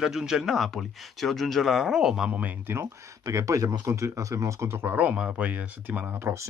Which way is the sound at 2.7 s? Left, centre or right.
Right.